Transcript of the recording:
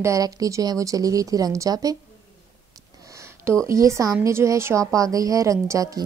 Directly जो है वो चली गई थी रंगजा पे। तो ये सामने जो है शॉप आ गई है रंगजा की।